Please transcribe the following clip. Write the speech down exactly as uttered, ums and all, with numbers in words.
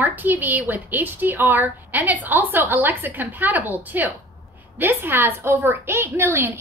T V with H D R, and it's also Alexa compatible too. This has over eight million